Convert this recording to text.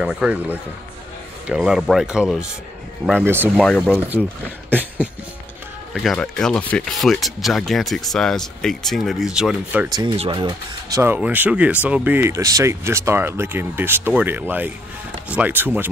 Kind of crazy looking. Got a lot of bright colors. Remind me of Super Mario Brothers too. I got an elephant foot, gigantic size 18 of these Jordan 13s right here. So when the shoe gets so big, the shape just start looking distorted. Like it's like too much.